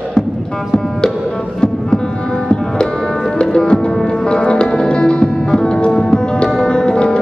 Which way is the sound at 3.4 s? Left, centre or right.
Left.